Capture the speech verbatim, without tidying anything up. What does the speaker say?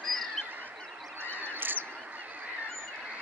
(no speech)